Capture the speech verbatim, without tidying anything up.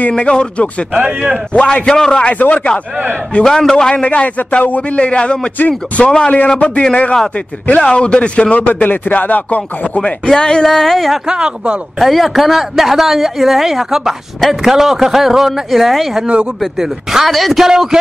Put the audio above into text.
Naga hor joogsatay. Waxay kaloo raacaysa warkaas, Uganda waxay naga haysataa webi la yidhaahdo Majingo, Soomaaliyana baddii naga qaadatay tiri. Ilaahow dariska noo beddelay tiri, adaa koonka xukumee. Yaa Ilaahay ha ka aqbalo, iyakana dhexdaan Ilaahay ha ka baxsho, cid kaleoo ka khayroonna Ilaahay ha noogu bedelo. Maxaad cid kale u?